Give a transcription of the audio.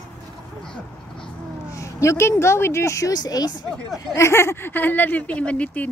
You can go with your shoes, Ace. Ala ni manitin.